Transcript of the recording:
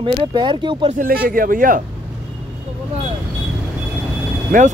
मेरे पैर के ऊपर से लेके गया भैया। मैं।